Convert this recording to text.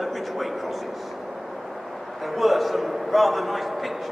Ridgeway crosses. There were some rather nice pictures.